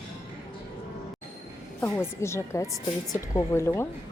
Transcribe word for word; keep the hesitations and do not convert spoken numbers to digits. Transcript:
А ось і жакет сто відсотків льон.